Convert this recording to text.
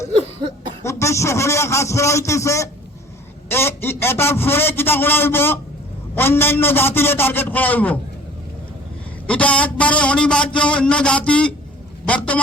উদ্দেশ্য করিয়া কাজ করা হইতেছে। এটার পরে কিতা করা হইব? অন্যান্য জাতিরে টার্গেট করা হইব। এটা একবারে অনিবার্য। অন্য জাতি বর্তমান।